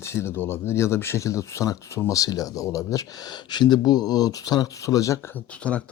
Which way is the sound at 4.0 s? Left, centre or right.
Left.